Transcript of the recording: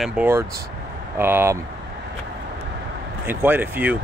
Boards, and quite a few.